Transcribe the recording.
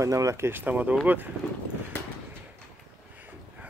Majdnem lekéstem a dolgot.